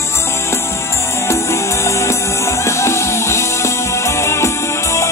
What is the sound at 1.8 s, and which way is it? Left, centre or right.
Music, left.